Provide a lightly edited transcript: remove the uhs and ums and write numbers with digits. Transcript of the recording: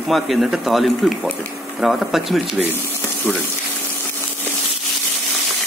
ఉప్మాకి ఏంటంటే తాలింపు ఇంపార్టెంట్. తర్వాత పచ్చిమిర్చి వేయండి. చూడండి.